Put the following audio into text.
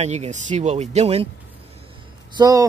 And you can see what we're doing. So